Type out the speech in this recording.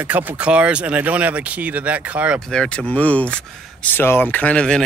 A couple cars, and I don't have a key to that car up there to move, so I'm kind of in